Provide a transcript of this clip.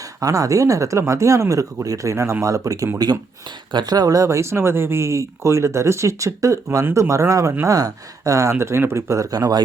ஆனால் அதே நேரத்தில் மத்தியானம் இருக்கக்கூடிய ட்ரெயினை நம்மளால் பிடிக்க முடியும். கட்ராவில் வைஷ்ணவ தேவி கோயிலை தரிசிச்சுட்டு வந்து மறுநாள் வேணால் அந்த ட்ரெயினை பிடிப்பதற்கான வாய்ப்பு.